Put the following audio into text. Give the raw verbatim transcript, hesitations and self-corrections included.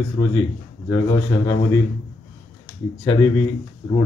रोजी जळगाव शहरामधील इच्छादेवी रोड.